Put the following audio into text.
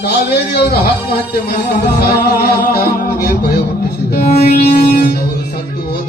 ಕಾವೇರಿ ಅವರು ಆತ್ಮಹತ್ಯೆ ಮಾಡಿಕೊಂಡು ಸಾಯ್ತೀನಿ ಅಂತ ನನಗೆ ಭಯ ಹುಟ್ಟಿಸಿದರು. ಅವರು ಸತ್ತು ಹೋದ.